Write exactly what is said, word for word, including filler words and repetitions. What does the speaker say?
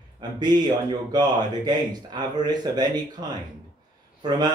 And be on your guard against avarice of any kind, for a man